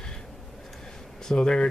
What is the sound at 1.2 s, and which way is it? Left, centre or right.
Speech, centre.